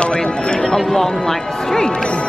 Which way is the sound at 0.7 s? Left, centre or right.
Centre.